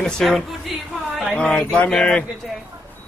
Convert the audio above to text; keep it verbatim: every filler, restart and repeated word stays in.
You soon. Good day, bye. All right, bye, Mary. Have a good day.